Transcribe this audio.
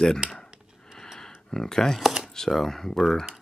Okay, so we're